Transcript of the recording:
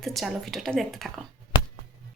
তো চলো ভিডিওটা দেখতে থাকো।